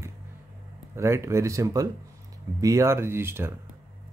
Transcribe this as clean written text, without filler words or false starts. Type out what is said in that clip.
Right, very simple. BR register.